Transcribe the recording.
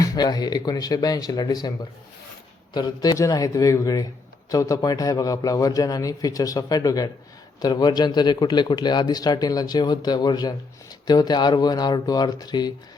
आहे 1982ला डिसेंबर. तर ते जण आहेत वेगवेगळे. चौथा पॉईंट आहे बघा आपला, वर्जन आणि फीचर्स ऑफ ॲटोकॅड. तर वर्जन जे कुठले कुठले, आधी स्टार्टिंगला जे होतं वर्जन ते होते R1, R2, R3.